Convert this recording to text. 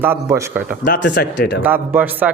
দাঁত বয়স কয়টা? দাঁতে চারটে এটা। দাঁত বয়স।